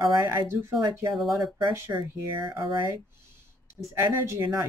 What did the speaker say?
All right. I do feel like you have a lot of pressure here. All right. This energy, you're not